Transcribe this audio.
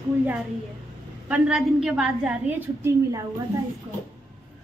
School जा रही है, 15 दिन के बाद जा रही है, छुट्टी मिला हुआ था इसको।